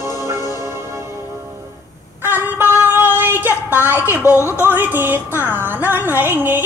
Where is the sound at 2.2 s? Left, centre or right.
Right.